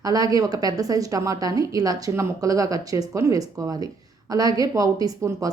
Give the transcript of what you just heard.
అలాగే ఒక పెద్ద సైజు టమాటాని ఇలా చిన్న ముక్కలుగా కట్ చేసుకొని వేసుకోవాలి. అలాగే పావు టీ స్పూన్.